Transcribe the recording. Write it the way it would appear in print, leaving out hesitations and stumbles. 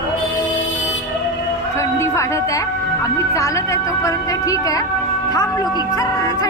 थंडी वाढत आहे. आम्ही चालत आहे तोपर्यंत ठीक आहे, थांबलो की.